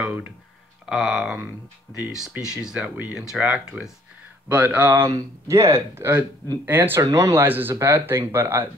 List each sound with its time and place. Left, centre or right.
0.8 s speech: centre; by 5.0 s right
5.0 s speech: right
7.0 s speech: right
7.4 s speech: right